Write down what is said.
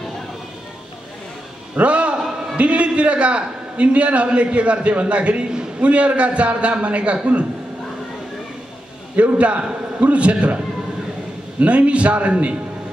र दिल्लीतिरका इन्डियनहरूले के गर्थे भन्दाखेरि उनीहरूका चारधाम भनेका कुन? एउटा कुरुक्षेत्र, नैमिषारण्य।